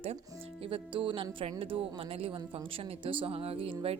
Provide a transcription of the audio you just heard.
ಇವತ್ತು ನನ್ನ ಫ್ರೆಂಡ್ದು ಮನೇಲಿ ಒಂದು ಫಂಕ್ಷನ್ ಇತ್ತು. ಸೊ ಹಾಗಾಗಿ ಇನ್ವೈಟ್.